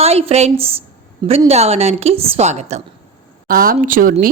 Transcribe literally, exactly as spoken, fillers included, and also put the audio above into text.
Hi friends, బృందావనానికి స్వాగతం. ఆమ్చూర్ని.